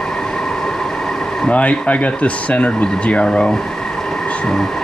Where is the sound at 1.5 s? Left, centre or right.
Left; by 4.3 s centre.